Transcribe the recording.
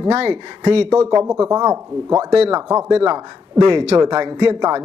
Ngay thì tôi có một cái khóa học gọi tên là khóa học tên là Để trở thành thiên tài.